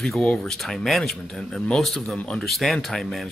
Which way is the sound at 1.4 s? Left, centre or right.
Centre.